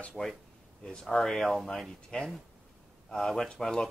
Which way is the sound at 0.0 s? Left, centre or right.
Centre.